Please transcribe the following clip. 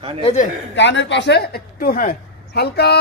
এই যে কানের পাশে একটু, হ্যাঁ হালকা।